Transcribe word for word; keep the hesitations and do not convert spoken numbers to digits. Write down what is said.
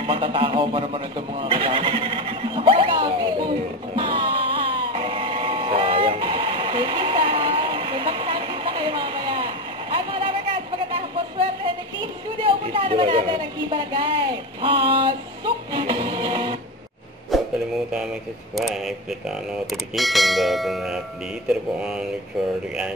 Matatakaw pa naman ito mga kasama. Sayang. Thank you, Sam. May mag-sample pa kayo mamaya. At mga Dabarkads, pagkatapos swerte ng Team Studio, puntahan naman natin ang Team Barangay. Pasok! Huwag kalimutan mag-subscribe, click on notification bell for more update po on future reaction.